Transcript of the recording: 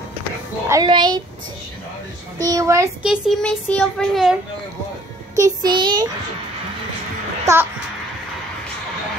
Alright. Where's Kissy Missy over here? Kissy? Stop.